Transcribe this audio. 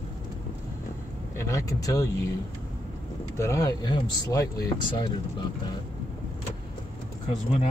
And I can tell you that I am slightly excited about that, because when